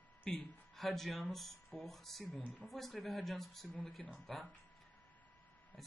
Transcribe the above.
Pi radianos por segundo. Não vou escrever radianos por segundo aqui não, tá? Mas